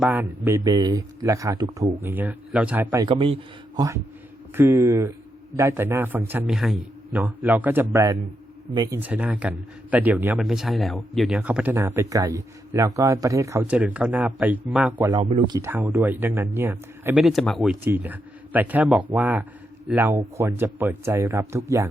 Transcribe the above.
านๆเบเบราคาถูกๆอย่างเงี้ยเราใช้ไปก็ไม่โอ้ย คือได้แต่หน้าฟังก์ชันไม่ให้เนาะเราก็จะแบรนด์ Made in China กัน แต่เดี๋ยวนี้มันไม่ใช่แล้ว เดี๋ยวนี้เขาพัฒนาไปไกล แล้วก็ประเทศเขาเจริญก้าวหน้าไปมากกว่าเราไม่รู้กี่เท่าด้วย ดังนั้นเนี่ยไอ้ไม่ได้จะมาอวยจีนนะแต่แค่บอกว่าเราควรจะเปิดใจรับทุกอย่าง